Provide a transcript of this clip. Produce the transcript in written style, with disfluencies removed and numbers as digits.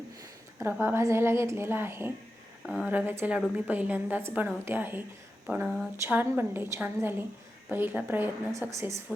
रवा भाजायला घेतलेला आहे. रव्याचे लाडू मी पहिल्यांदाच बनवते आहे, पण छान बनले, छान झाले. पहिला प्रयत्न सक्सेसफुल.